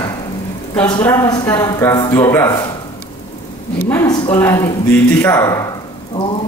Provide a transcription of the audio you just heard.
Kelas berapa sekarang? Kelas 12. Di mana sekolah adik? Di Tikal. Oh.